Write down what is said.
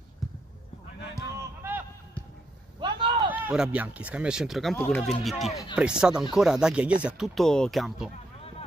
Ora Bianchi scambia il centrocampo con Venditti, pressato ancora da Chiaiese a tutto campo.